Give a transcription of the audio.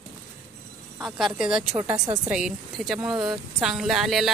आकार त्याचा छोटासाच राहील, त्याच्यामुळं चांगलं आलेला.